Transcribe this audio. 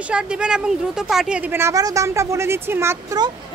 দিবেন এবং দ্রুত পাঠিয়ে দিবেন। আবারও দামটা বলে দিচ্ছি, মাত্র।